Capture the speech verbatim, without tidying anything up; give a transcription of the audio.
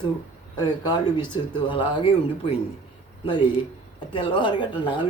కాళ్ళు విసురుతూ అలాగే ఉండిపోయింది. మరి తెల్లవారుగట్ట నాలుగు.